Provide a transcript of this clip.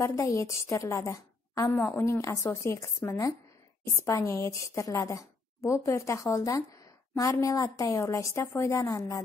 Birda yetishtiriladi, ammo uning asosiy qismini Ispaniya yetishtiriladi. Bu portaxoldan marmelad tayyorlashda foydalaniladi.